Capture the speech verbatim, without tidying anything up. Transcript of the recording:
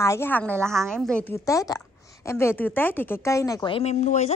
Cái hàng này là hàng em về từ Tết ạ. Em về từ Tết thì cái cây này của em em nuôi rất.